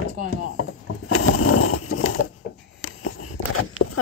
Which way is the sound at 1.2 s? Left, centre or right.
Left.